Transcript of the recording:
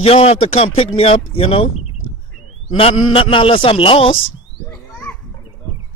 You don't have to come pick me up, you know. Not unless I'm lost.